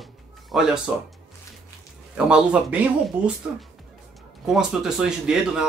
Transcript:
Olha só. É uma luva bem robusta, com as proteções de dedo, né?